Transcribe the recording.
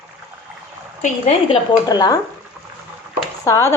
இப்போ இதை இதில் போட்டுடலாம். சாதம்.